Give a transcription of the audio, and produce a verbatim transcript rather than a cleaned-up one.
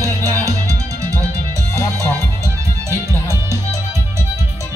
นะ มารับของ ทิพย์นะฮะ